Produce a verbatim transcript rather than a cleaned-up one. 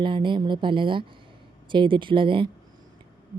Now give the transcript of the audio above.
നമ്മൾ പലക ചെയ്തിട്ടുള്ളത്.